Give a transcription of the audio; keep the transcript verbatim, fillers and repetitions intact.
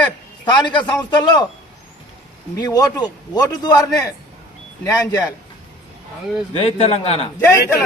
స్థానిక సంస్థల్లో మీ vote vote ద్వారానే న్యాయం చేయాలి. జై తెలంగాణ. జై తెలంగాణ.